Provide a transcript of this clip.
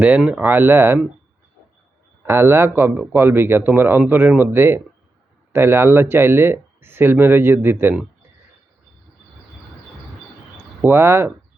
দেন আলা আলা কলবিকা, তোমার অন্তরের মধ্যে, তাইলে আল্লাহ চাইলে সেল মেরে দিতেন। ওয়া।